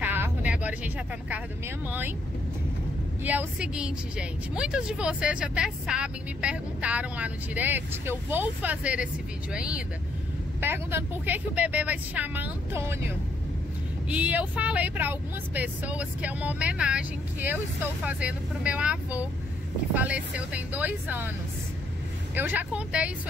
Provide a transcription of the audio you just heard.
Carro, né? Agora a gente já tá no carro da minha mãe. E é o seguinte, gente, muitos de vocês já até sabem, me perguntaram lá no direct, que eu vou fazer esse vídeo ainda, perguntando por que que o bebê vai se chamar Antônio. E eu falei pra algumas pessoas que é uma homenagem que eu estou fazendo pro meu avô, que faleceu tem 2 anos. Eu já contei isso.